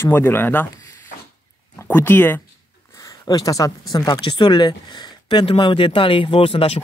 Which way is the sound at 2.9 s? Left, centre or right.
Left.